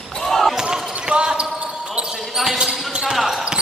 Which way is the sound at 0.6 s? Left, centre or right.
Right.